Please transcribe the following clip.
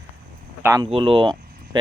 টানগুলো।